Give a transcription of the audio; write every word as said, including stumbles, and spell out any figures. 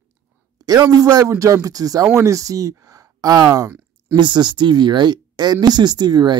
You know, before I even jump into this, I want to see um Mister Stevie, right? And this is Stevie right.